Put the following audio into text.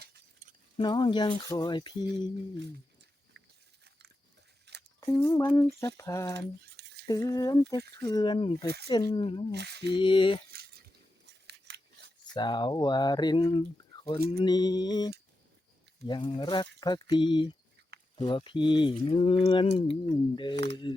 น้องยังคอยพี่ ถึงวันจะผ่าน เดือนจะเคลื่อนไปเป็นปี สาววารินคนนี้ ยังรักภักดี ตัวพี่เหมือนเดิม